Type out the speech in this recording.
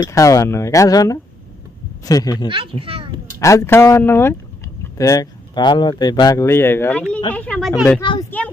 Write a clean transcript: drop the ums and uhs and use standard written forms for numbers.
ખાવાનું હોય કાં સોના? આજ ખાવાનું હોય તે હાલો, તે ભાગ લઈ આવ્યા. હાલો. આટલી સાઈઝમાં બધા ખાવું કેમ?